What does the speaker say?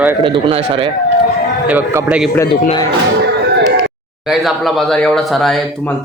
इकडे दुकान आहे सारे. हे बघ, कपडे गिपडे दुकान आहे. गाईज, आपला बाजार एवढा सारा आहे तुम्हाला.